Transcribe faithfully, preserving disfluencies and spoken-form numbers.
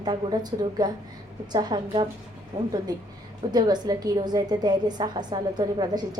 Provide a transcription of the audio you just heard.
కూడా చురుగ్గా ఉత్సాహంగా ఉంటుంది. ఉద్యోగస్తులకి ఈరోజు అయితే ధైర్య సాహసాలతో ప్రదర్శించాలి.